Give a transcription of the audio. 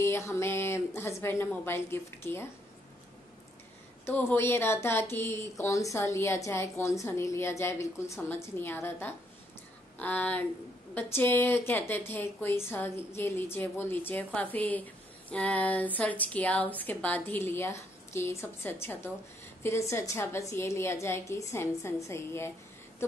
हमें हस्बैंड ने mobile gift किया, तो हो ये रहा था कि कौन सा लिया जाए कौन सा नहीं लिया जाए, बिल्कुल समझ नहीं आ रहा था। बच्चे कहते थे कोई सा ये लीजिए वो लीजिए, काफ़ी सर्च किया उसके बाद ही लिया कि सबसे अच्छा तो फिर इससे अच्छा बस ये लिया जाए कि सैमसंग सही है। तो।